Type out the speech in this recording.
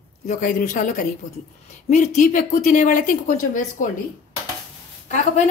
ఇది ఒక 5 నిమిషాల్లో కరిగిపోతుంది. మీరు తీపి ఎక్కువ తినేవాళ్ళైతే ఇంక కొంచెం వేసుకోండి, కాకపోయినా.